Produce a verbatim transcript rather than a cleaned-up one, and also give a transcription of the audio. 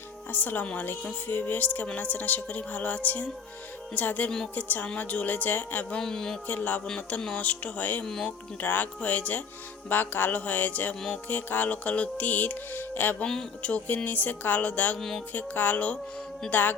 আসসালামু আলাইকুম ভিউয়ার্স, কেমন আছেন? আশা করি ভালো আছেন। যাদের মুখে চামড়া জ্বলে যায় এবং মুখের লাবণ্যতা নষ্ট হয়, মুখ ড্রাগ হয়ে যায় বা কালো হয়ে যায়, মুখে কালো কালো তিল এবং চোখের নিচে কালো দাগ, মুখে কালো দাগ।